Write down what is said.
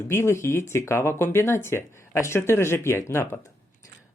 Білих є цікава комбінація. H4 G5 напад.